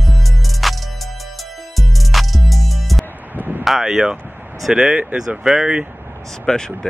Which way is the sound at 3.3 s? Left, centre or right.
Right.